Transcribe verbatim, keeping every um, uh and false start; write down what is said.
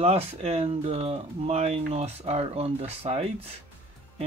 Plus and uh, minus are on the sides.